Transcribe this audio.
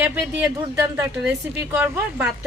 পেঁপে দিয়ে দুর্দান্ত একটা রেসিপি করব। ভাতে।